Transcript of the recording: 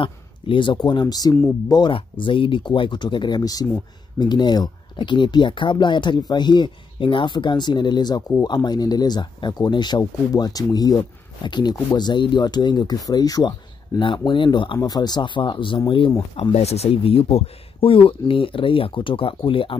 Iliweza kuwa na msimu bora zaidi kuwahi kutokea katika misimu mingineyo. Lakini pia kabla ya taarifa hii, Young Africans inaendeleza kuonesha ukubwa wa timu hiyo, lakini kubwa zaidi watu wengi wakifurahishwa na mwenendo ama falsafa za mwalimu ambaye sasa hivi yupo. Huyu ni raia kutoka kule.